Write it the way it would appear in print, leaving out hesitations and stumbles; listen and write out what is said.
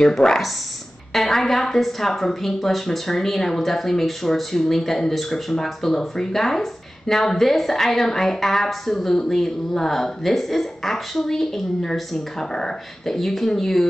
Your breasts. And I got this top from Pinkblush Maternity, and I will definitely make sure to link that in the description box below for you guys. Now this item I absolutely love. This is actually a nursing cover that you can use.